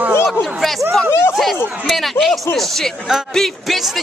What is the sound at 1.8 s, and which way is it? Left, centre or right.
Speech, centre.